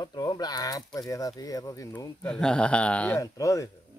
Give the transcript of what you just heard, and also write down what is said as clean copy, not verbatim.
Otro hombre, ah, pues si es así, eso sí nunca. Le... Y entró, dice.